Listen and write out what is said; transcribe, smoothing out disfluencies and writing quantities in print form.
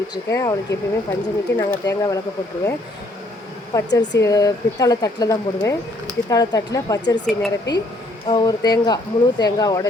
இருக்கேன். அவளுக்கு எப்பயுமே பஞ்சமிக்கு நாங்கள் தேங்காய் விளக்கு போட்டுருவேன். பச்சரிசி பித்தளை தட்டில் தான் போடுவேன். பித்தளை தட்டில் பச்சரிசி நிரப்பி ஒரு தேங்காய், முழு தேங்காய்.